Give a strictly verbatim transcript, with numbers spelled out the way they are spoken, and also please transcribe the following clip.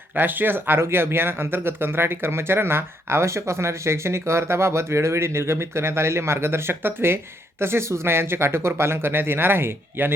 राष्ट्रीय आरोग्य अभियानाअंतर्गत कंत्राटी कर्मचाऱ्यांना आवश्यक असणारे शैक्षणिक अर्हताबाबत वेळोवेळी निर्गमित करण्यात आलेले मार्गदर्शक तत्त्वे तसेच सूचना यांचे काटेकोर पालन करण्यात येणार आहे. या.